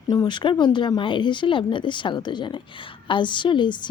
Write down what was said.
নমস্কার বন্ধুরা, মায়ের হেসেলে আপনাদের স্বাগত জানাই। আজ চলে এসেছি।